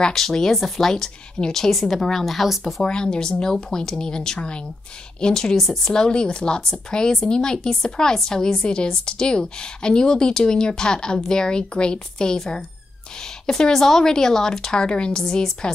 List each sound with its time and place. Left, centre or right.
0.0 s speech: centre
2.6 s speech: centre